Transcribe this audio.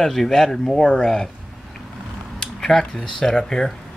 As we've added more track to this setup here.